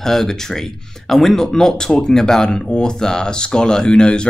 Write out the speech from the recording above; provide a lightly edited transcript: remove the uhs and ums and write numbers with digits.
Purgatory. And we're not talking about an author, a scholar who knows